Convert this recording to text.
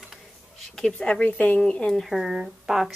She keeps everything in her box.